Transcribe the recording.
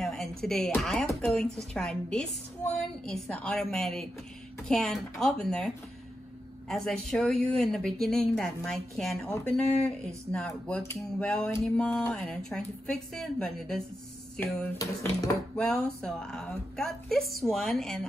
And today I am going to try this one. It's an automatic can opener. As I show you in the beginning that my can opener is not working well anymore, and I'm trying to fix it, but it still doesn't work well. So I got this one and